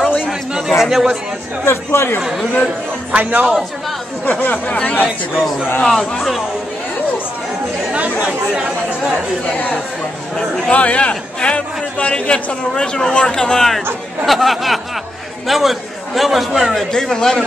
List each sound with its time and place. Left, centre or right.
0.6 s a sound: centre
1.7 s speech: left
3.1 s speech: right
4.3 s speech: left
4.6 s a man's voice: left
5.0 s speech: centre
5.9 s speech: centre
7.9 s chatter: right
9.5 s a man's voice: left
14.2 s a man's voice: centre
16.9 s speech: centre